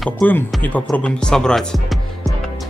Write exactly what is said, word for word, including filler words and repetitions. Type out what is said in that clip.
Пакуем и попробуем собрать.